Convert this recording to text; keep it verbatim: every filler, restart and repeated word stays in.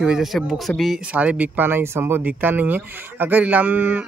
की वजह से बुक्स भी सारे बिक पाना ये संभव दिखता नहीं है। अगर इलाम।